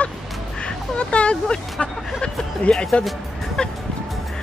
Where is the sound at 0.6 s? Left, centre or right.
Left.